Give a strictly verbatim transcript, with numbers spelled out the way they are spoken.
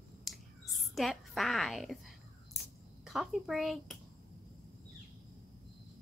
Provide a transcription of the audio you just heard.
Step five, coffee break.